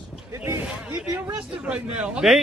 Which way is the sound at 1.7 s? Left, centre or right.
Right.